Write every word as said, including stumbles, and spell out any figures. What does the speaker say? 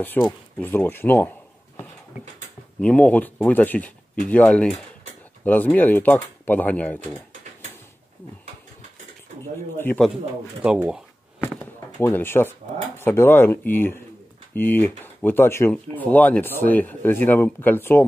Все вздрочь. Но не могут выточить идеальный размер и вот так подгоняют его. Типа того. Поняли? Сейчас собираем и, и вытачиваем фланец с резиновым кольцом.